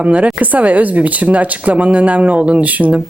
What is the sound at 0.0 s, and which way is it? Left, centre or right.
Speech, right.